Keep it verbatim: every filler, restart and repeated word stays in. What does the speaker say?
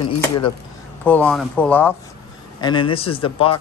Easier to pull on and pull off. And then this is the box.